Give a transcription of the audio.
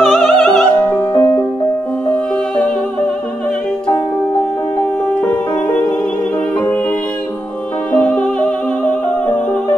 And you rely.